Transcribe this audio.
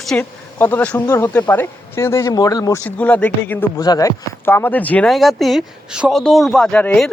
মসজিদ কতটা সুন্দর হতে পারে সেটা কিন্তু এই যে মডেল মসজিদগুলো দেখলেই কিন্তু বোঝা যায়। তো আমাদের ঝিনাইগাতী সদর বাজারের